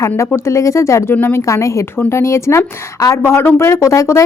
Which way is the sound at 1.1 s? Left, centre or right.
Left.